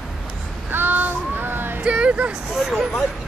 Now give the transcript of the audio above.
Oh no. Do this.